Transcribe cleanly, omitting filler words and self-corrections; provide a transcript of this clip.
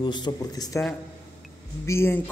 Gusto porque está bien.